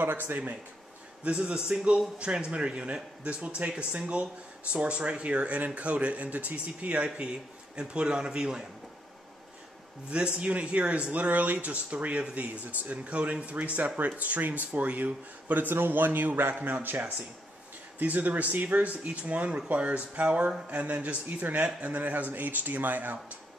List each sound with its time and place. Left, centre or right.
0.0 s speech: right
1.3 s speech: centre
7.7 s a man's voice: centre
10.0 s speech: right